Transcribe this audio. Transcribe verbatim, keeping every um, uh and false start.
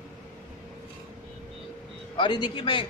और ये देखिए मैं